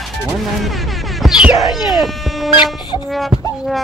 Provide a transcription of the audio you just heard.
190. Dang it!